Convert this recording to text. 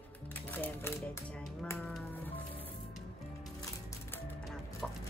全部入れちゃいます。空っぽ。